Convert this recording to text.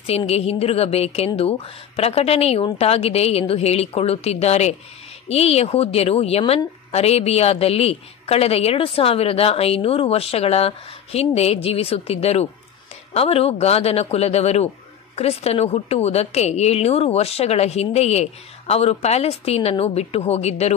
ಪ್ಯಾಲೆಸ್ತೀನ್ಗೆ ಹಿಂದಿರುಗಬೇಕೆಂದು ಪ್ರಕಟಣೆಯುಂಟಾಗಿದೆ ಎಂದು ಹೇಳಿಕೊಳ್ಳುತ್ತಿದ್ದಾರೆ. ಈ ಯಹೂದ್ಯರು ಯಮನ್ ಅರೇಬಿಯಾದಲ್ಲಿ ಕಳೆದ 2500 ವರ್ಷಗಳ ಹಿಂದೆ ಜೀವಿಸುತ್ತಿದ್ದರು. ಅವರು ಗಾದನ ಕುಲದವರು. ಕ್ರಿಸ್ತನು ಹುಟ್ಟುವುದಕ್ಕೆ 700 ವರ್ಷಗಳ ಹಿಂದೆಯೇ ಅವರು ಪ್ಯಾಲೆಸ್ತೀನನ್ನು ಬಿಟ್ಟು ಹೋಗಿದ್ದರು.